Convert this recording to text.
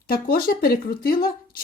Також я перекрутила.